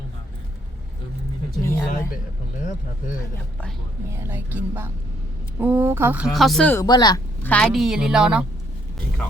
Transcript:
มันจะมีหลายแบบหั้นแหล้ว ท่าแพ ขยับไป มีอะไรกินบ้าง โอ้ เขาซื้อเบิดล่ะ ขายดีอีหลีเนาะ กินข้า